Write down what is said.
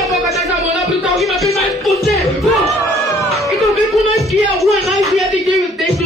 Boca dessa mano, brutal rima bem mais que você. Então vem com nós que é o é nós e é DJ.